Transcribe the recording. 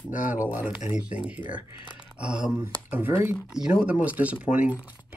Not a lot of anything here. I'm very, you know what the most disappointing